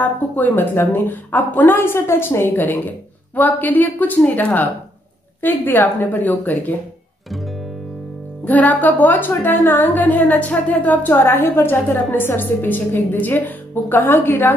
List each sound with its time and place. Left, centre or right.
0.0 s a woman's voice: left
8.5 s a woman's voice: left